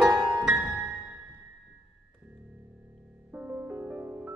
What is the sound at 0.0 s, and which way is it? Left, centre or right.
Music, centre.